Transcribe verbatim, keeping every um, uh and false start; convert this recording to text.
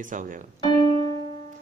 सा हो जाएगा।